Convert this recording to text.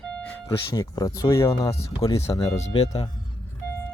Ручник працює у нас, коліса не розбита.